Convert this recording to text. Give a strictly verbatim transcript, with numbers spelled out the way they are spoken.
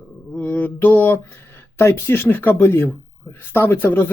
До Type-C-шних кабелів. Ставиться в розетку.